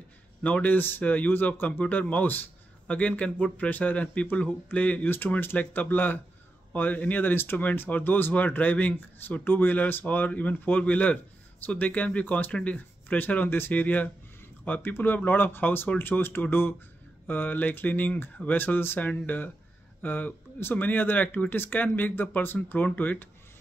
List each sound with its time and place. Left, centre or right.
0.4 s speech: left